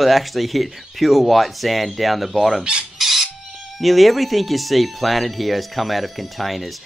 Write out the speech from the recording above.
It actually hit pure white sand down the bottom. Nearly everything you see planted here has come out of containers.